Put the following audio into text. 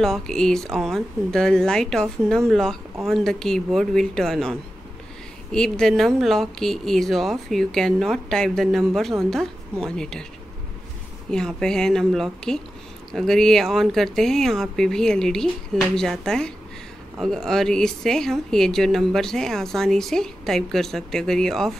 Lock is on, the light of num lock on the keyboard will turn on. If the num lock key is off, you cannot type the numbers on the monitor. यहाँ पे है num lock की, अगर ये on करते हैं यहाँ पे भी LED लग जाता है और इससे हम ये जो नंबर्स है आसानी से टाइप कर सकते हैं। अगर ये ऑफ।